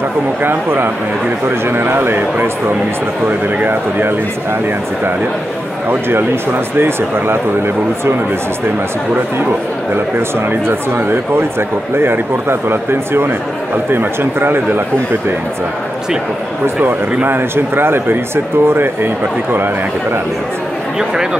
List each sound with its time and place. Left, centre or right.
0.4 s speech: right
5.9 s speech: right
10.1 s speech: right
17.2 s speech: right